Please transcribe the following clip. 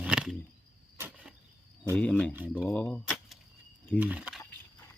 เฮ้ย เอาแม่ บ่ บ่ บ่ เฮ้ย